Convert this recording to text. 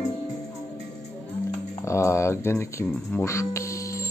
A gde neki muški?